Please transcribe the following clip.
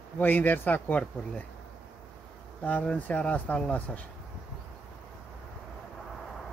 Voi inversa corpurile, dar în seara asta îl las așa.